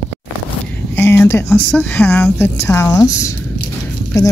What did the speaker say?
And they also have the towels for the